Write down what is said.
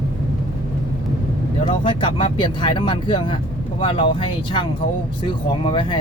เดี๋ยวเราค่อยกลับมาเปลี่ยนถ่ายน้ำมันเครื่องฮะ เพราะว่าเราให้ช่างเขาซื้อของมาไว้ให้